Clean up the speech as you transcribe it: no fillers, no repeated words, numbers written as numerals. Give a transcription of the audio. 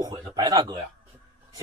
悔的白大哥呀。